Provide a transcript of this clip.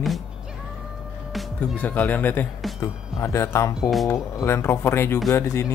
Tuh bisa kalian lihat ya. Tuh ada tampo Land Rovernya juga di sini.